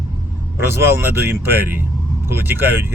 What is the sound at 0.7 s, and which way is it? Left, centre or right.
Speech, right.